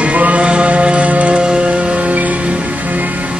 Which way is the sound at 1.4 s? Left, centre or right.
Right.